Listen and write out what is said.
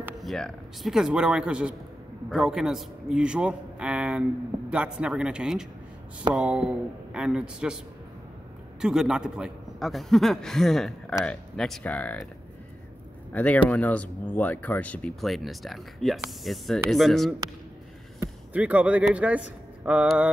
Yeah. Just because Widow Anchor is just broken as usual, and that's never going to change. So, and it's just too good not to play. Okay. All right, next card. I think everyone knows what card should be played in this deck. Yes. It's this. 3 Call by the Graves, guys.